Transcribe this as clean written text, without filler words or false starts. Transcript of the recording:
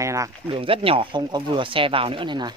Này là đường rất nhỏ, không có vừa xe vào nữa nên là.